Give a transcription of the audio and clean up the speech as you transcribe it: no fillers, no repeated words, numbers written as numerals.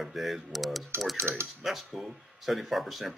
Days was 4 trades. That's cool. 75%